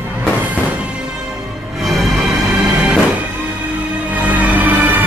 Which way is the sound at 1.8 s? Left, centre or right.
Centre.